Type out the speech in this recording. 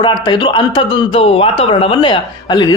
ಓಡಾಡ್ತಾ ಇದ್ರು. ಅಂಥದ್ದೊಂದು ವಾತಾವರಣವನ್ನೇ ಅಲ್ಲಿ.